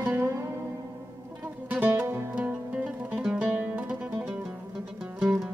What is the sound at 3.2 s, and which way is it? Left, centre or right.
Music, centre.